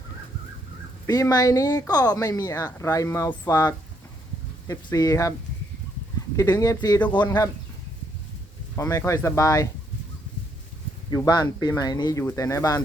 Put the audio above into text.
ปีใหม่นี้ก็ไม่มีอะไรมาฝาก FC ครับ คิดถึง FC ทุกคนครับเพราะไม่ค่อยสบาย อยู่บ้านปีใหม่นี้อยู่แต่ในบ้าน